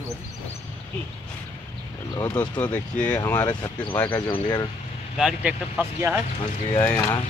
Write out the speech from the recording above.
Hello दोस्तों, देखिए हमारे सतीश भाई का जॉन डियर गाड़ी ट्रैक्टर फंस गया है, फंस गया है यहाँ।